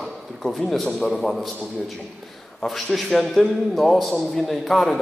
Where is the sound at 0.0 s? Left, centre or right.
Centre.